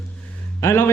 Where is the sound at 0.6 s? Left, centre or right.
Left.